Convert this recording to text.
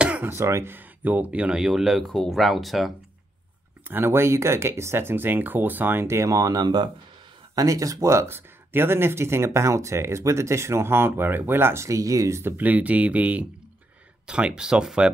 Sorry, your, you know, your local router, and away you go. Get your settings in, call sign, DMR number, and it just works. The other nifty thing about it is with additional hardware, it will actually use the BlueDV type software.